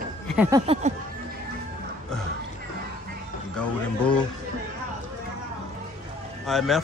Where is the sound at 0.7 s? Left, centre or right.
Right.